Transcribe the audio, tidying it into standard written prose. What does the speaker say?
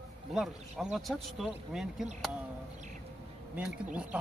Булар алып атышат, что меникин.